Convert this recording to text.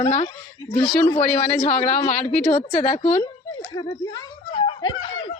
না, ভীষণ পরিমাণে ঝগড়া মারপিট হচ্ছে দেখুন।